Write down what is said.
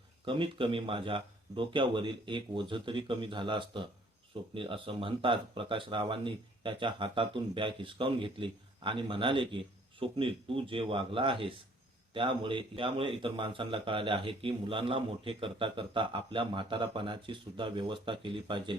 कमीत कमी माझ्या डोक्यावरील एक ओझं तरी कमी झालं असतं. स्वप्नील असं म्हणताच प्रकाशरावांनी त्याच्या हातातून बॅग हिसकावून घेतली आणि म्हणाले की, स्वप्नील, तू जे वागला आहेस त्यामुळे इतर माणसांना कळाले आहे की मुलांना मोठे करता करता आपल्या म्हातारापणाची सुद्धा व्यवस्था केली पाहिजे.